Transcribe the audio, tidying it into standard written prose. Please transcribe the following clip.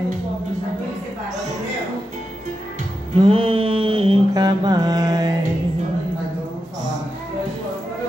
Nunca mais.